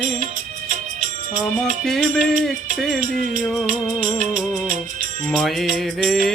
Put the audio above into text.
আমাকে দেখতে দিও মায়ের।